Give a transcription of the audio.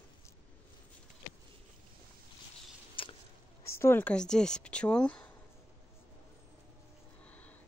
Столько здесь пчел.